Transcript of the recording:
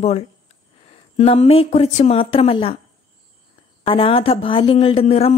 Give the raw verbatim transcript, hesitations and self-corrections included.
നമ്മെക്കുറിച്ച് മാത്രമല്ല, അനാഥ ബാല്യങ്ങളുടെ നിറം.